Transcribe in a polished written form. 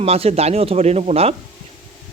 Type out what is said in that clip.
মাছের দানি অথবা রেণুপোনা।